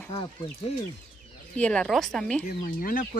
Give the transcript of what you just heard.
Ah, pues sí. Y el arroz también. Y mañana pues.